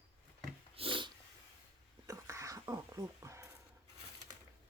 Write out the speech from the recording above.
ดูค่ะออกลูก